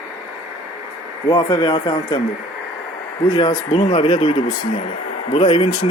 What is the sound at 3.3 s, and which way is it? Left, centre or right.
Speech, centre.